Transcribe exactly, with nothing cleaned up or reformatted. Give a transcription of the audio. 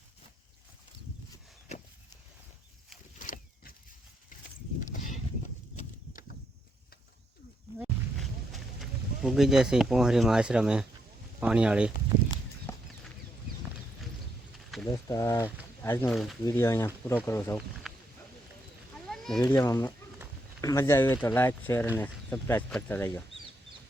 ઉગી જશે પોહરીમાં આશ્રમે પાણીવાળી. તો દોસ્તો, આજનો વિડીયો અહીંયા પૂરો કરું છું. વિડીયોમાં મજા આવી હોય તો લાઈક, શેર અને સબસ્ક્રાઈબ કરતા રહીજો.